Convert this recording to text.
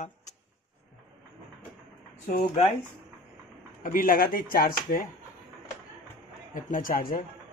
So guys अभी लगाते charge पे अपना चार्जर।